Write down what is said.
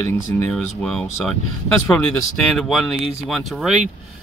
Settings in there as well. So that's probably the standard one, the easy one to read.